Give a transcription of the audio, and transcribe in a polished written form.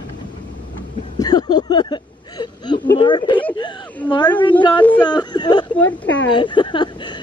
Marvin got some. A foot cast.